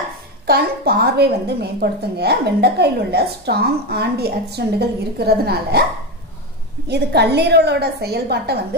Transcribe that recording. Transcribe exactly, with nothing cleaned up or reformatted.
கண் பார்வை வந்து மேம்படுத்துங்க. வெண்டைக்காயில் உள்ள ஸ்ட்ராங் ஆன்டி ஆக்சிடென்ட்கள் இருக்கிறதுனால இது கல்லீரலோட செயல்பாட்டை வந்து